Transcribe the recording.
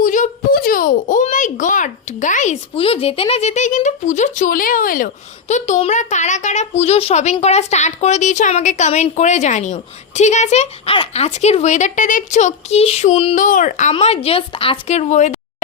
Puja Puja, oh my god guys, পুজো যেতে না যেতেই কিন্তু পুজো চলেও এলো। তো তোমরা কারা কারা পুজো শপিং করা স্টার্ট করে দিয়েছো আমাকে কমেন্ট করে জানিও, ঠিক আছে? আর আজকের ওয়েদারটা দেখছো কি সুন্দর, আমার জাস্ট আজকের ওয়েদার।